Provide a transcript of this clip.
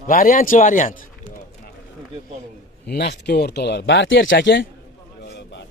Variantchi, variant. Naqdga, o'rtoqlar. Barterchi, aka?